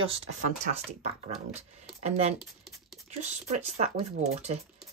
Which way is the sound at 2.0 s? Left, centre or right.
Right.